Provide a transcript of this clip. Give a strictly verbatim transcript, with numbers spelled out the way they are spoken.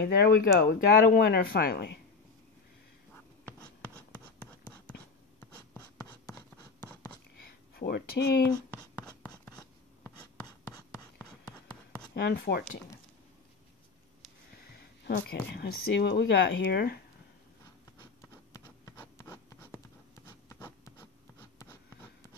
There we go. We got a winner finally. fourteen and fourteen. Okay, let's see what we got here.